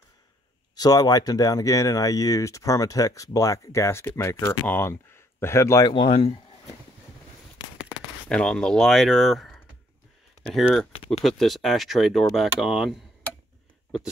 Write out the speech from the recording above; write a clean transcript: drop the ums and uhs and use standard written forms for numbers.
So I wiped them down again, and I used Permatex Black Gasket Maker on the headlight one and on the lighter. And here we put this ashtray door back on with the